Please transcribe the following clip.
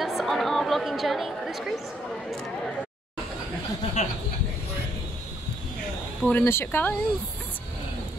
Us on our vlogging journey for this cruise. Boarding the ship, guys.